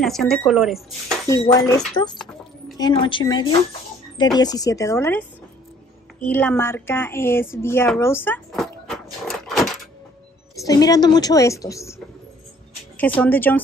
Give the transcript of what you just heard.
Combinación de colores. Igual estos en 8.5 de $17. Y la marca es Via Rosa. Estoy mirando mucho estos, que son de John.